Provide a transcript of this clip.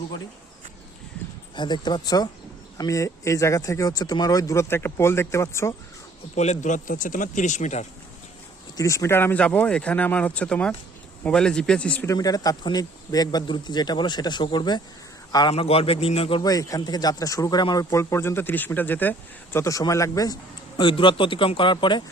করি। হ্যাঁ, দেখতে পাচ্ছ আমি এই জায়গা থেকে হচ্ছে তোমার ওই দূরত্ব একটা পোল দেখতে পাচ্ছ, ওই পোলের দূরত্ব হচ্ছে তোমার 30 মিটার। 30 মিটার আমি যাব। এখানে আমার হচ্ছে তোমার মোবাইলে জিপিএস স্পিডোমিটারে তাৎক্ষণিক বেগ বা দূরত্ব যেটা বলো সেটা শো করবে। আর আমরা গড় বেগ নির্ণয় করবো। এখান থেকে যাত্রা শুরু করে আমার ওই পোল পর্যন্ত 30 মিটার যেতে যত সময় লাগবে, ওই দূরত্ব অতিক্রম করার পরে।